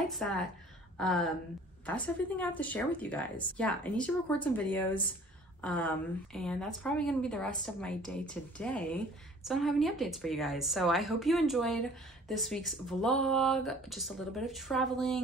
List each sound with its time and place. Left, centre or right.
0.1 s a woman's voice: centre